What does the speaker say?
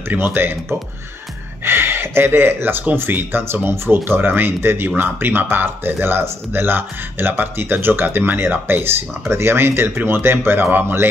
Primo tempo, ed è la sconfitta, insomma, un frutto veramente di una prima parte della partita giocata in maniera pessima. Praticamente il primo tempo eravamo lenti.